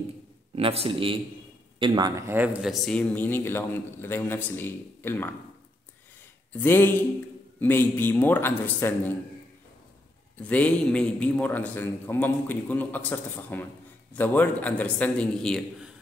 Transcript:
نفس الايه؟ المعنى. Have the same meaning، لديهم نفس الايه؟ المعنى. They may be more understanding. They may be more understanding. هم ممكن يكونوا أكثر تفهما. The word understanding here.